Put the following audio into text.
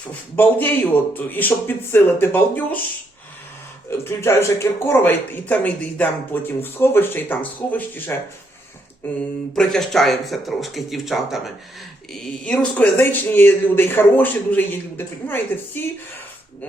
Балдею, от, і щоб підсилити балдеж, включаю ще Кіркорова, і це ми йдемо потім в сховище, і там в сховищі ще причащаємося трошки з дівчатами. І рускоязичні є люди, і хороші дуже є люди, понімаєте, всі.